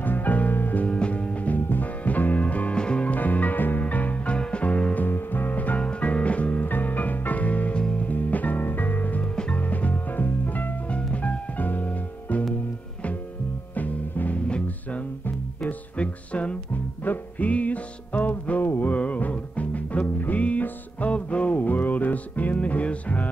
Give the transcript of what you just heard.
Nixon is fixin' the peace of the world. The peace of the world is in his hand.